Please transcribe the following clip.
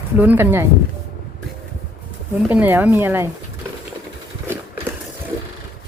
ลุ้นกันใหญ่ ลุ้นกันใหญ่ว่ามีอะไร